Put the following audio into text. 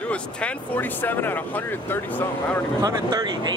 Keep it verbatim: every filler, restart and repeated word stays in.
It was ten forty-seven at a hundred thirty something. I don't even know. hundred thirty-eight.